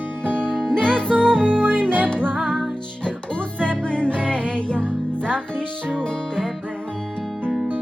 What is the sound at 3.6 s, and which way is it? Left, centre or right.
Music, left.